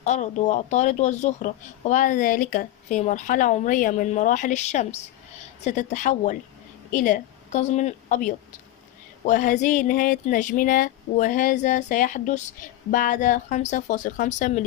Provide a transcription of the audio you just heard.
الأرض وعطارد والزهرة، وبعد ذلك في مرحلة عمرية من مراحل الشمس ستتحول إلى قزم أبيض. وهذه نهاية نجمنا، وهذا سيحدث بعد 5.5.